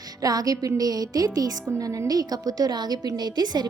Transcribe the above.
రాగి పిండి అయితే తీసుకున్నానండి. ఈ కప్పుతో రాగి పిండి అయితే.